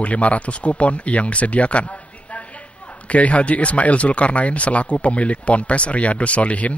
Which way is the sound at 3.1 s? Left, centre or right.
Left.